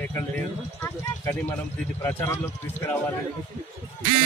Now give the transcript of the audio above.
ఎక్కడ లేదు. కానీ మనం దీన్ని ప్రచారంలోకి తీసుకురావాలి.